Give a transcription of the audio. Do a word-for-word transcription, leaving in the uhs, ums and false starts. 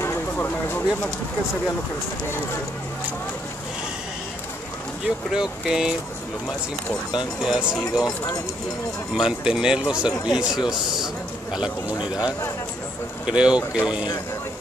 Informe de gobierno, ¿qué sería lo que destacaría usted? Yo creo que lo más importante ha sido mantener los servicios a la comunidad. Creo que